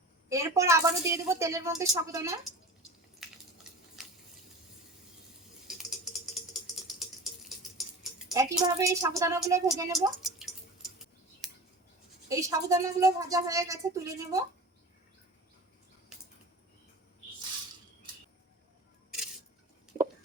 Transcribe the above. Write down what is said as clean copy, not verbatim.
এরপর আবারও দিয়ে দেবো তেলের মধ্যে সাবুদানা। একইভাবে এই সাবুদানাগুলো ভেজে নেব। এই সাবুদানাগুলো ভাজা হয়ে গেছে, তুলে নেব।